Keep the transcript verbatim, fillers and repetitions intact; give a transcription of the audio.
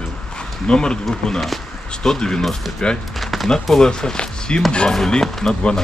Номер двигуна сто дев'яносто п'ять, на колесах сім два нуль на дванадцять.